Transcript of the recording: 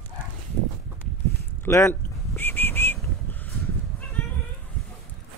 Glenn.